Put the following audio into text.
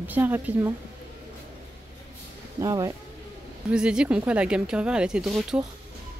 Bien rapidement. Ah ouais. Je vous ai dit comme quoi la gamme Curver, elle était de retour.